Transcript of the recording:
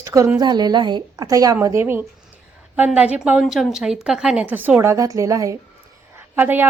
करून झालेला आहे. आता यामध्ये मी अंदाजे 0.75 चमचा इतका खाण्याचा सोडा घातलेला आहे. आता या.